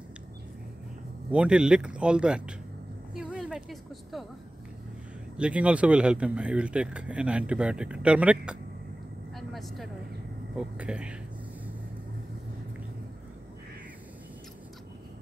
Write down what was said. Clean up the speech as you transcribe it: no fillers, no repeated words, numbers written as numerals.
Won't he lick all that? He will, but at least kuch to hoga. Licking also will help him. He will take an antibiotic. Turmeric? And mustard oil. Okay.